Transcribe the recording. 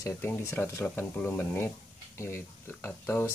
Setting di 180 menit yaitu atau.